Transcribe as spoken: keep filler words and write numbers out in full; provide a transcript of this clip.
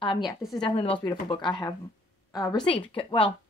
Um, yeah, this is definitely the most beautiful book I have uh, received. Well,